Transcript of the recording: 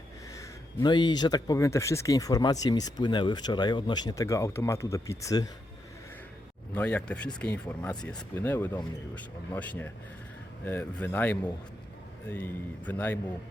No i, że tak powiem, te wszystkie informacje mi spłynęły wczoraj odnośnie tego automatu do pizzy. No i jak te wszystkie informacje spłynęły do mnie już odnośnie wynajmu i wynajmu.